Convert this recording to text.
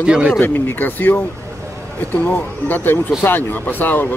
No, la reivindicación, esto no data de muchos años, ha pasado.